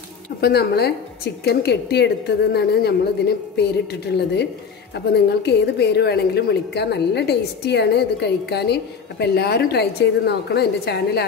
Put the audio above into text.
അപ്പോൾ നമ്മൾ ചിക്കൻ കെട്ടിയെടുത്തതെന്നാണ് നമ്മളിതിന് പേരിട്ടിട്ടുള്ളത്. അപ്പോൾ നിങ്ങൾക്ക് ഏത് പേര് വേണമെങ്കിലും വിളിക്കാം. നല്ല ടേസ്റ്റിയാണ് ഇത് കഴിക്കാൻ. അപ്പോൾ എല്ലാവരും ട്രൈ ചെയ്ത് നോക്കണം. എന്റെ ചാനൽ.